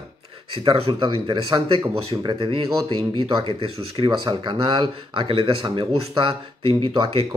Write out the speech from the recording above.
Si te ha resultado interesante, como siempre te digo, te invito a que te suscribas al canal, a que le des a me gusta, te invito a que